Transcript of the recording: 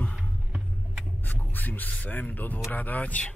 Skúsim sem do dvora dať.